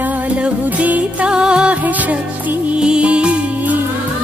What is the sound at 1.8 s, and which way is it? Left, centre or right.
Music, right.